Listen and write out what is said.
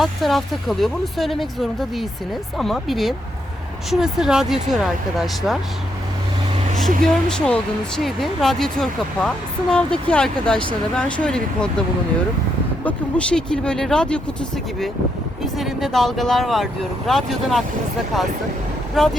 Alt tarafta kalıyor. Bunu söylemek zorunda değilsiniz ama bilin. Şurası radyatör arkadaşlar. Şu görmüş olduğunuz şey de radyatör kapağı. Sınavdaki arkadaşlara ben şöyle bir kodda bulunuyorum. Bakın bu şekil böyle radyo kutusu gibi üzerinde dalgalar var diyorum. Radyodan aklınızda kalsın. Radyo